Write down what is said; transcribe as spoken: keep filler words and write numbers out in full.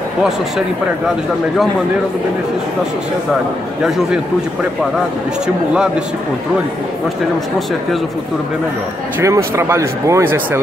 Possam ser empregados da melhor maneira no benefício da sociedade. E a juventude preparada, estimulada esse controle, nós teremos com certeza um futuro bem melhor. Tivemos trabalhos bons, excelentes.